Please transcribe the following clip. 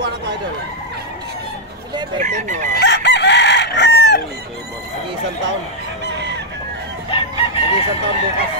Ano to, idol? 13, no? Okay, kay Boss. Nag-iisang taon. Nag-iisang taon bukas.